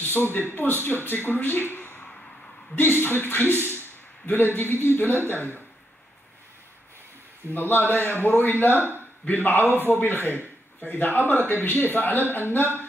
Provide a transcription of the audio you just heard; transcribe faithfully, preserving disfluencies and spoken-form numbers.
Ce sont des postures psychologiques destructrices de l'individu de l'intérieur. إن الله لا يأمر إلا بالمعروف وبالخير. فإذا أمرك بشيء فاعلم أن.